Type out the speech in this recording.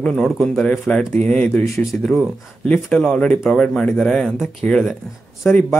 ನೋಡ್ಕೊತಾರೆ, ಫ್ಲ್ಯಾಟ್ ಏನೇ ಇದ್ರು ಇಶ್ಯೂಸ್ ಇದ್ರು ಲಿಫ್ಟೆಲ್ಲ ಆಲ್ರೆಡಿ ಪ್ರೊವೈಡ್ ಮಾಡಿದ್ದಾರೆ ಅಂತ ಕೇಳಿದೆ. ಸರಿ ಬಾ.